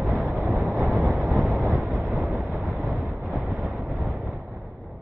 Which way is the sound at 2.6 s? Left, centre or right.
Centre.